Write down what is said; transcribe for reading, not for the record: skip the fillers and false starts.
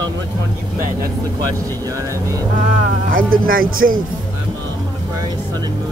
On which one you've met, that's the question, you know what I mean? I'm the 19th. I'm an Aquarius Sun and Moon.